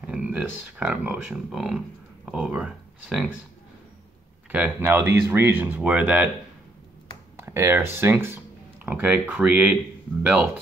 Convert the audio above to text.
In this kind of motion, boom, over, sinks. Okay, now these regions where that air sinks, okay, create belts.